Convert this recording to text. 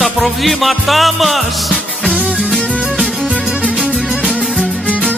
Τα προβλήματά μας.